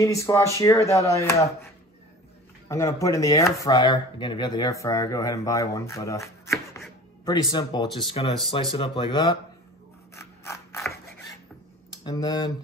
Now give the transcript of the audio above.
Squash here that I'm gonna put in the air fryer. Again, if you have the air fryer, go ahead and buy one, but pretty simple. Just gonna slice it up like that. And then